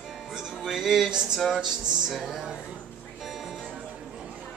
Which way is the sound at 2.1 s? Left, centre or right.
Centre.